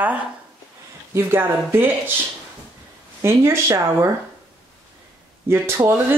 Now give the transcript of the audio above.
You've got a bench in your shower. Your toilet